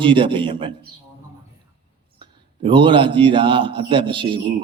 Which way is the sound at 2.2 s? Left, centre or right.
Right.